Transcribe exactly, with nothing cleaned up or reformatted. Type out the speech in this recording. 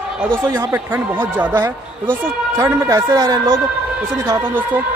और दोस्तों यहाँ पे ठंड बहुत ज़्यादा है। तो दोस्तों ठंड में कैसे रह रहे हैं लोग उसे दिखाता हूँ दोस्तों।